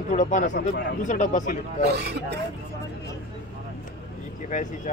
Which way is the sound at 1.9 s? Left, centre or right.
Right.